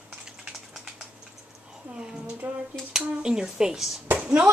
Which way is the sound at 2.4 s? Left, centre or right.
Right.